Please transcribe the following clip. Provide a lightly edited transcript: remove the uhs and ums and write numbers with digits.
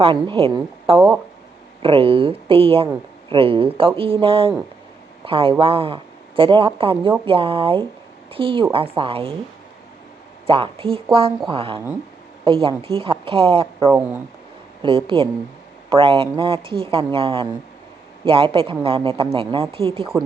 ฝันเห็นโต๊ะ หรือเตียง หรือเก้าอี้นั่ง ทายว่าจะได้รับการโยกย้ายที่อยู่อาศัย จากที่กว้างขวางไปยังที่คับแคบลง หรือเปลี่ยนแปลงหน้าที่การงาน ย้ายไปทำงานในตำแหน่งหน้าที่ที่คุณ